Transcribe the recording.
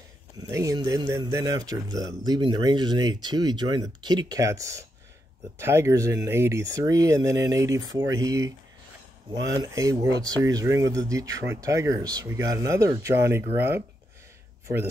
And then after leaving the Rangers in 82, he joined the Kitty Cats, the Tigers in 83, and then in 84, he won a World Series ring with the Detroit Tigers. We got another Johnny Grubb for the